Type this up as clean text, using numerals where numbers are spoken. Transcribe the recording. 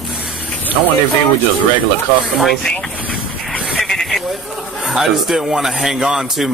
I wonder if they were just regular customers. I just didn't want to hang on too